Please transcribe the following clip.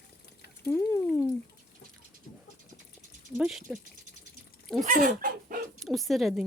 Бачите? Усередині.